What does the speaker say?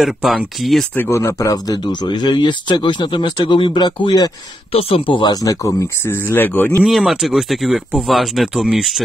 Cyberpunki, jest tego naprawdę dużo. Jeżeli jest czegoś natomiast, czego mi brakuje, to są poważne komiksy z Lego. Nie ma czegoś takiego jak poważne tomiszcze.